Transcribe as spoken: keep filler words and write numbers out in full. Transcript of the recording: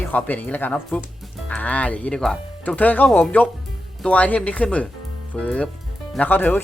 ขอเปลี่ยนอย่างนี้แล้วกันเนาะฟึบอ่าอย่างนี้ดีกว่า จบ turn ครับผมยกตัว item นี้ขึ้นมือฟึบแล้วเข้า turn.